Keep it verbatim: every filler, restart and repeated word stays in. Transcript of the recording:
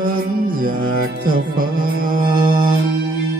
นอยากจะฟัง